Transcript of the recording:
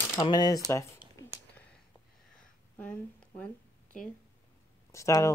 How many is left? 1, 1, 2. Start over.